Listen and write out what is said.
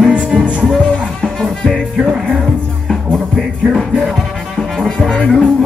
Lose control. I wanna take your hands, I wanna take your girl, I wanna find who.